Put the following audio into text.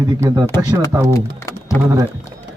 ಕೇಂದ್ರ ತಕ್ಷಣ ತಾವು ತೆರೆದ್ರೆ.